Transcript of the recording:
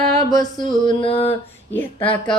बसून येता का?